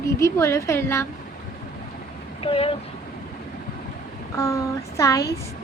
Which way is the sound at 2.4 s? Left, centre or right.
Left.